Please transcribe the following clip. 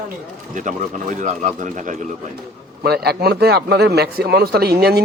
যেটা আমরা ওখানে ওই রাজধানী ঢাকায় গেলেও পাই না। মানে এক মনে আপনাদের ম্যাক্সিমাম মানুষ তাহলে ইন্ডিয়ান।